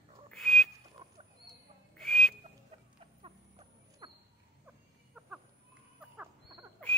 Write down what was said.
(no speech)